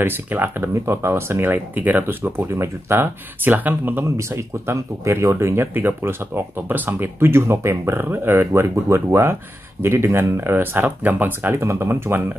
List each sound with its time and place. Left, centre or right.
0.0 s speech: right
4.2 s speech: right
11.6 s speech: right